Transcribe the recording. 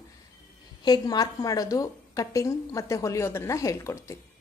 ಹೇಗೆ ಮಾರ್ಕ್ ಮಾಡೋದು, ಕಟ್ಟಿಂಗ್ ಮತ್ತು ಹೊಲಿಯೋದನ್ನು ಹೇಳ್ಕೊಡ್ತೀನಿ.